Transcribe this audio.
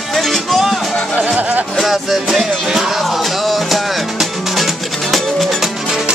And I said, damn, man, that's a long time.